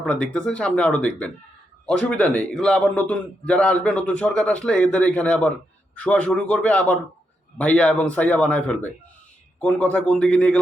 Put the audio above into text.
আপনারা দেখতেছেন, সামনে আরও দেখবেন, অসুবিধা নেই। এগুলো আবার নতুন যারা আসবে, নতুন সরকার আসলে এদের এখানে আবার শোয়া শুরু করবে, আবার ভাইয়া এবং সাইয়া বানায় ফেলবে। কোন কথা কোন দিকে নিয়ে গেলাম।